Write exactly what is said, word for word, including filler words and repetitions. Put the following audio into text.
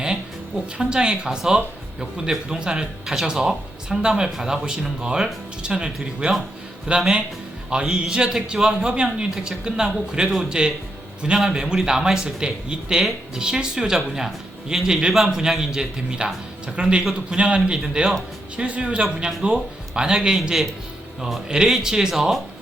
꼭 현장에 가서 몇 군데 부동산을 가셔서 상담을 받아보시는 걸 추천을 드리고요. 그 다음에 이 이주자 택지와 협의항 택지가 끝나고 그래도 이제 분양할 매물이 남아있을 때 이때 이제 실수요자 분양, 이게 이제 일반 분양이 이제 됩니다. 자, 그런데 이것도 분양하는 게 있는데요. 실수요자 분양도 만약에 이제 어, 엘에이치에서